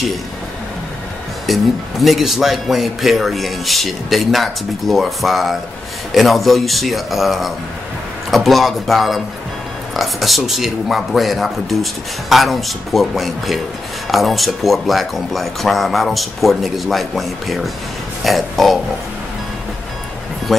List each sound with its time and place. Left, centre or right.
1.5 s speech: centre